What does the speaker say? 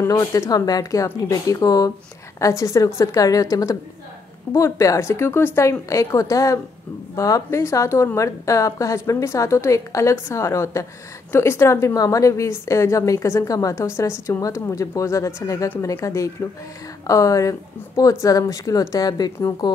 होते तो हम बैठ के अपनी बेटी को अच्छे से रुखसत कर रहे होते, मतलब बहुत प्यार से, क्योंकि उस टाइम एक होता है बाप भी साथ और मर्द आपका हस्बैंड भी साथ हो तो एक अलग सहारा होता है। तो इस तरह फिर मामा ने भी जब मेरी कज़न का माथा उस तरह से चूमा तो मुझे बहुत ज़्यादा अच्छा लगा कि मैंने कहा देख लो। और बहुत ज़्यादा मुश्किल होता है बेटियों को।